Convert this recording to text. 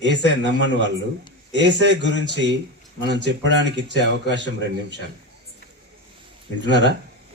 ఏసై నమ్మని వాళ్ళు ఏసై గురించి మనం చెప్పడానికి ఇచ్చే అవకాశం 2 నిమిషాలు. వింటున్నారా?